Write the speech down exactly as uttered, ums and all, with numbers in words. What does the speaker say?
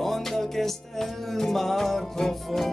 Hondo que está el mar profundo.